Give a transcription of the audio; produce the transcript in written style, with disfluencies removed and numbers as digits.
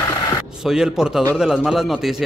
Soy el portador de las malas noticias.